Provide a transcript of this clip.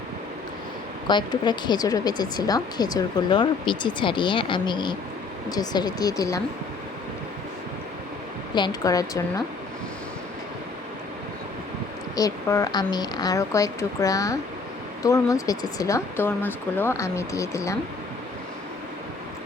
কয়েক টুকরা খেজুরও বেঁচেছিল, খেজুরগুলোর বিচি ছাড়িয়ে আমি জুসারে দিয়ে দিলাম ব্লেন্ড করার জন্য। এরপর আমি আরও কয়েক টুকরা তরমুজ বেঁচেছিল, তরমুজগুলো আমি দিয়ে দিলাম।